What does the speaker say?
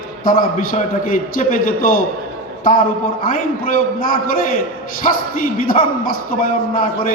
তারা বিষয়টাকে চেপে যেত, তার উপর আইন প্রয়োগ না করে, শাস্তি বিধান বাস্তবায়ন না করে।